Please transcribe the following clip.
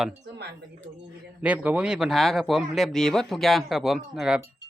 ส้มมันไปที่ตัวนี้อยู่เด้อ เล็บก็บ่มีปัญหาครับผมเล็บดีเบิดทุกอย่างครับผมนะครับ